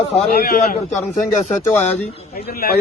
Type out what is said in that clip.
سارے ایتھے آ گرچرن سنگھ SHO آیا جی۔